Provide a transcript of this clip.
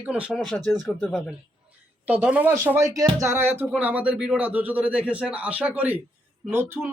কোনো সমস্যা চেঞ্জ করতে পারবেন। তো ধন্যবাদ সবাইকে যারা এতক্ষণ আমাদের ভিডিওটা ধৈর্য ধরে দেখেছেন। আশা করি নতুন।